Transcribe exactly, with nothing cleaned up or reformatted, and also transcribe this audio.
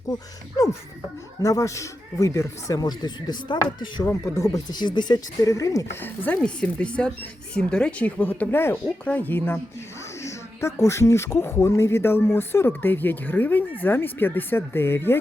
Ну, на ваш вибір все можете сюди ставити, що вам подобається. шістдесят чотири гривні замість сімдесят сім. До речі, їх виготовляє Україна. Також ніж кухонний від Алмо сорок дев'ять гривень замість п'ятдесят дев'ять.